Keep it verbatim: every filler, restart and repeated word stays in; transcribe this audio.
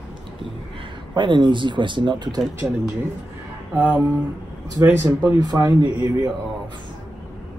Okay. Quite an easy question, not too challenging. Um, it's very simple. You find the area of